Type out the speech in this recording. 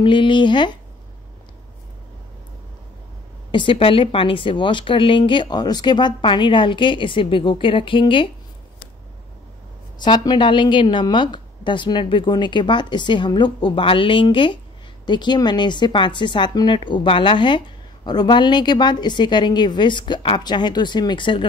इमली ली है। इसे पहले पानी से वॉश कर लेंगे और उसके बाद पानी डाल के इसे भिगो के रखेंगे। साथ में डालेंगे नमक। 10 मिनट भिगोने के बाद इसे हम लोग उबाल लेंगे। देखिए मैंने इसे 5 से 7 मिनट उबाला है और उबालने के बाद इसे करेंगे विस्क। आप चाहें तो इसे मिक्सर।